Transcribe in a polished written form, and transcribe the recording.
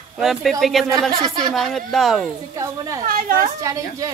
Walang pipikit, walang sisimangot daw. Ikaw muna. First challenger.